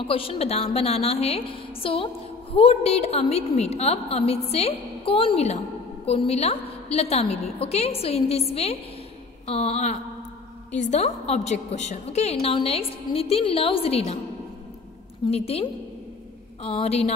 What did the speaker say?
Question बनाना है। So who did Amit meet? अब अमित से कौन मिला? कौन मिला? लता मिली। Okay, so in this way is the object question. Okay, now next, Nitin loves Reena. Nitin Reena.